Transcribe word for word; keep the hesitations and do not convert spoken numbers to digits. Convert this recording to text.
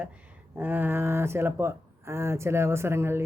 ചിലപ്പോൾ ചില അവസരങ്ങളിൽ.